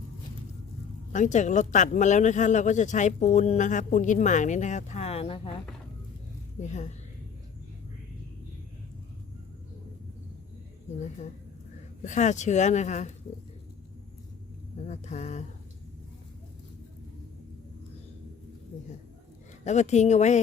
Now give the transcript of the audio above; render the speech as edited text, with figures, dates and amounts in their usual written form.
หลังจากเราตัดมาแล้วนะคะ เราก็จะใช้ปูนนะคะ ปูนกินหมากนี่นะคะ ทานะคะ นี่ค่ะ นี่นะคะ ฆ่าเชื้อนะคะ แล้วก็ทา นี่ค่ะ แล้วก็ทิ้งเอาไว้